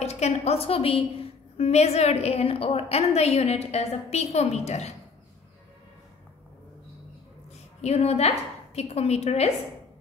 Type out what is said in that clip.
It can also be measured in or another unit as a picometer. You know that picometer is